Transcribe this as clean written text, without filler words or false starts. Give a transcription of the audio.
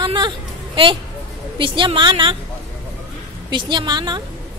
Mana? Bisnya mana? Bisnya mana?